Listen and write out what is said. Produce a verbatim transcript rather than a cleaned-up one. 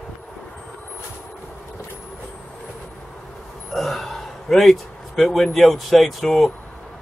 Right, it's a bit windy outside, so.